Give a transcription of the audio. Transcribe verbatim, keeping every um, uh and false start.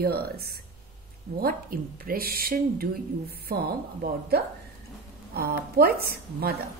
Years. What impression do you form about the uh, poet's mother?